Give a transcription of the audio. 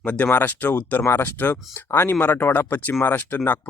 मध्य महाराष्ट्र, उत्तर महाराष्ट्र आणि मराठवाडा, पश्चिम महाराष्ट्र, नागपूर.